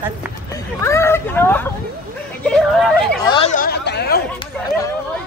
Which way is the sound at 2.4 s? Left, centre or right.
Centre.